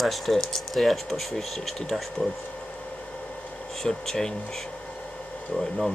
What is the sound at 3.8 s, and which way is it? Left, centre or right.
Speech, centre.